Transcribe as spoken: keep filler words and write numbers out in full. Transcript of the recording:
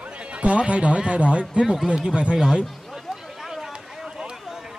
Có thay đổi, thay đổi, cứ một lượt như vậy thay đổi.